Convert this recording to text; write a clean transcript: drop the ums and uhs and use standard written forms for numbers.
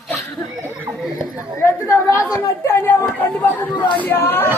எத்தனை வேஷம் கட்டானே அவன் கண்டிப்பா கூப்பிடுவாங்கயா.